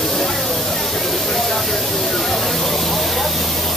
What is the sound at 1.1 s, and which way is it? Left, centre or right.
Spray, centre.